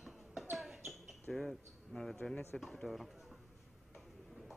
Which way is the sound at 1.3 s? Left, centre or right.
Centre.